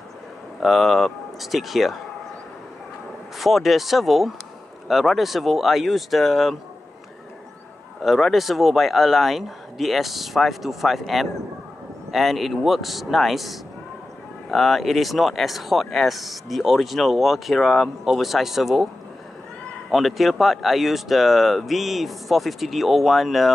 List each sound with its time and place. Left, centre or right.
0.6 s speech: centre
3.3 s speech: centre
8.0 s speech: centre
19.9 s speech: centre